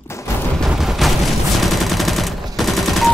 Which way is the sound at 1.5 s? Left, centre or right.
Centre.